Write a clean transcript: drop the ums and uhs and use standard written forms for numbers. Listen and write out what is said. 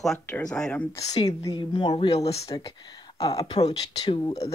Collector's item, to see the more realistic approach to